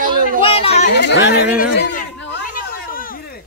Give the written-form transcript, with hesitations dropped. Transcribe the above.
Buena.